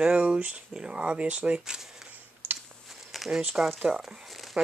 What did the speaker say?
Nosed, you know, obviously. And it's got the,